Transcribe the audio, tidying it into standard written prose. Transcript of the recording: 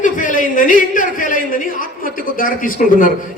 Fail అయిందని, inter fail అయిందని ఆత్మహత్యకు దారి తీసుకుంటున్నారు.